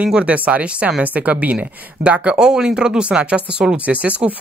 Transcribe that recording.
Linguri de sare și se amestecă bine. Dacă oul introdus în această soluție se scufundă,